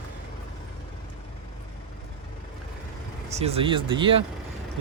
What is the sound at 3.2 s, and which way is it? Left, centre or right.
Speech, right.